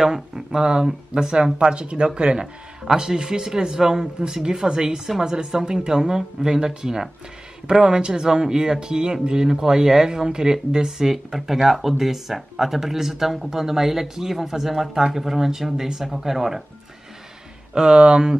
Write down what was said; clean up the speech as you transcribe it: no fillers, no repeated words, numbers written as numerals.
Dessa parte aqui da Ucrânia. Acho difícil que eles vão conseguir fazer isso, mas eles estão tentando, vendo aqui, né? E provavelmente eles vão ir aqui de Nikolaev e vão querer descer para pegar Odessa. Até porque eles estão ocupando uma ilha aqui e vão fazer um ataque provavelmente em Odessa a qualquer hora.